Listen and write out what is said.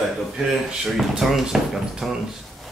Back up here, show you the tongues. I got the tongues.